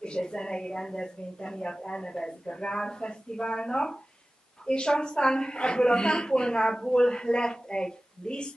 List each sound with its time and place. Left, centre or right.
0.0 s a woman's voice: left